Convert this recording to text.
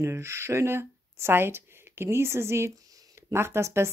Eine schöne Zeit, genieße sie, mach das Beste.